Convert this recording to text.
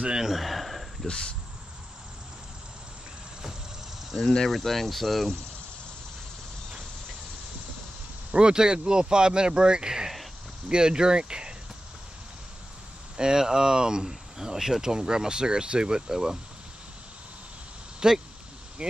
And just and everything. So we're gonna take a little 5-minute break, get a drink, and I should have told him to grab my cigarettes too, but oh well. Take, you